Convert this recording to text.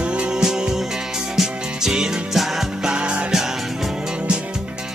Cinta padamu.